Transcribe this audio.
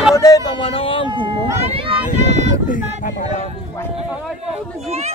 Odei pamwana wangu.